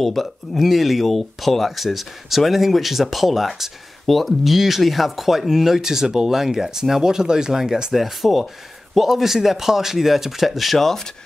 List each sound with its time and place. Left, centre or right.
0.0 s speech: centre
4.0 s speech: centre
7.9 s speech: centre